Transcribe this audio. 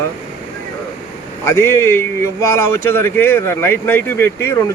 అది ఇవాళ వచ్చేసరికి నైట్ పెట్టి 2.